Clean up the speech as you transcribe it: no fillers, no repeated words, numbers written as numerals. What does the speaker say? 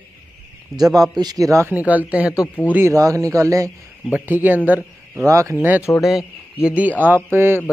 जब आप इसकी राख निकालते हैं तो पूरी राख निकालें, भट्टी के अंदर राख न छोड़ें। यदि आप